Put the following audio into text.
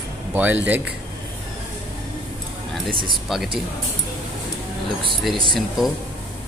Boiled egg, and this is spaghetti. Looks very simple.